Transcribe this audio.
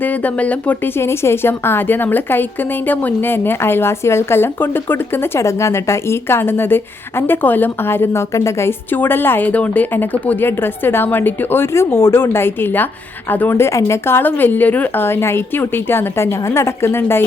ദമ്മെല്ലാം പൊട്ടിച്ചതിന് ശേഷം ആദ്യം നമ്മൾ കഴിക്കുന്നതിന്റെ മുന്നേ തന്നെ അയൽവാസികൾക്കെല്ലാം കൊണ്ടു കൊടുക്കുന്ന ചടങ്ങാണ് കേട്ടോ ഈ കാണുന്നത്. എന്റെ കോലം ആരും നോക്കണ്ട ഗൈസ്, ചൂടെല്ലാം ആയതുകൊണ്ട് എനിക്ക് പുതിയ ഡ്രസ്സ് ഇടാൻ വേണ്ടിയിട്ട് ഒരു മൂഡും ഉണ്ടായിട്ടില്ല. അതുകൊണ്ട് എന്നെക്കാളും വലിയൊരു നൈറ്റി ഇട്ടിട്ടാണ് കേട്ടോ ഞാൻ നടക്കുന്നുണ്ടായി.